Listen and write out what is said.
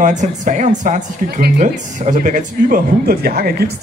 1922 gegründet, also bereits über 100 Jahre gibt es.